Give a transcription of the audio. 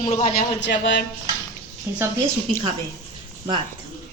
কুমড়ো ভাজা হচ্ছে আবার, এসব দিয়ে সুপি খাবে ভাত।